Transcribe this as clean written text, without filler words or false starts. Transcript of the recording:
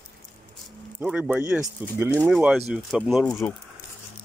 Ну, рыба есть, тут галины лазят, обнаружил.